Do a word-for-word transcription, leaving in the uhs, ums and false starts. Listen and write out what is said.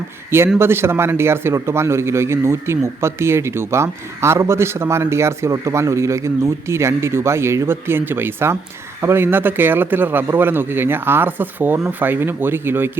എൺപത് ശതമാനം D R C ഒട്ടുപാലിന് ഒരു കിലോയ്ക്ക് നൂറ്റി മുപ്പത്തിയേഴ് രൂപ. അറുപത് ശതമാനം D R C ഒട്ടുപാലിന് ഒരു കിലോയ്ക്ക് നൂറ്റി രണ്ട് രൂപ എഴുപത്തിയഞ്ച് പൈസ. അപ്പോൾ ഇന്നത്തെ കേരളത്തിലെ റബ്ബർ വില നോക്കിക്കഴിഞ്ഞാൽ R S S ഫോറിനും ഫൈവിനും ഒരു കിലോയ്ക്ക്.